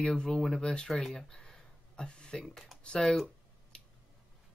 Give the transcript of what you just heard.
The overall win of Australia, I think. So.